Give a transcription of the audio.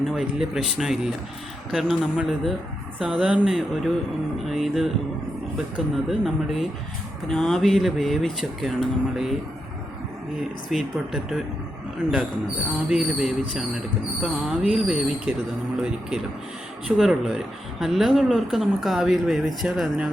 വലിയ പ്രശ്നമില്ല. കാരണം നമ്മളിത് സാധാരണ ഒരു ഇത് വെക്കുന്നത് നമ്മൾ ഈ പിന്നെ ആവിയിൽ വേവിച്ചൊക്കെയാണ് നമ്മൾ ഈ സ്വീറ്റ് പൊട്ടറ്റോ ഉണ്ടാക്കുന്നത്. ആവിയിൽ വേവിച്ചാണ് എടുക്കുന്നത്. അപ്പോൾ ആവിയിൽ വേവിക്കരുത് നമ്മളൊരിക്കലും, ഷുഗറുള്ളവർ. അല്ലാതുള്ളവർക്ക് നമുക്ക് ആവിയിൽ വേവിച്ചാൽ അതിനകത്ത്.